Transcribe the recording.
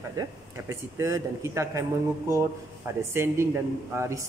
Pada kapasitor dan kita akan mengukur pada sending dan.